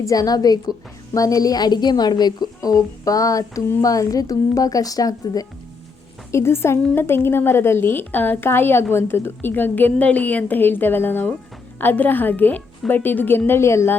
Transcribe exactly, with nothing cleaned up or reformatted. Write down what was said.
ಜನ ಬೇಕು, ಮನೇಲಿ ಅಡಿಗೆ ಮಾಡಬೇಕು. ಓಪ್ಪಾ, ತುಂಬ ಅಂದರೆ ತುಂಬ ಕಷ್ಟ ಆಗ್ತದೆ. ಇದು ಸಣ್ಣ ತೆಂಗಿನ ಮರದಲ್ಲಿ ಕಾಯಿ ಆಗುವಂಥದ್ದು. ಈಗ ಗೆಂದಳಿ ಅಂತ ಹೇಳ್ತೇವಲ್ಲ ನಾವು, ಅದರ ಹಾಗೆ. ಬಟ್ ಇದು ಗೆಂದಳಿ ಅಲ್ಲ.